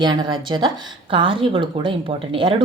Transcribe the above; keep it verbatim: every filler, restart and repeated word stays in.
ಕಲ್ಯಾಣ ರಾಜ್ಯದ ಕಾರ್ಯಗಳು ಕೂಡ ಇಂಪಾರ್ಟೆಂಟ್. ಎರಡು.